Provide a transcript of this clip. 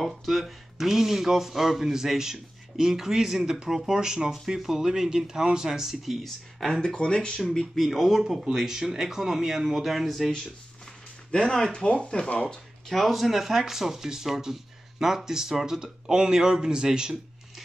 The meaning of urbanization, increase in the proportion of people living in towns and cities, and the connection between overpopulation, economy and modernization. Then I talked about cause and effects of distorted, not distorted, only urbanization.